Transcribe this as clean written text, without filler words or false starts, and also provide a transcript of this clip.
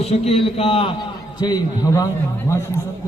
शकेल का जय भवानी वाशी संघ?